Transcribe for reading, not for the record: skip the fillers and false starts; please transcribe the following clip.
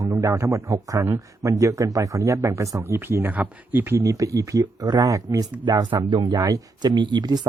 ของดวงดาวทั้งหมด 6 ครั้ง มันเยอะเกินไปขออนุญาตแบ่งเป็น 2 EP นะครับ EP นี้เป็น EP แรกมีดาว 3 ดวงย้าย จะมี EP ที่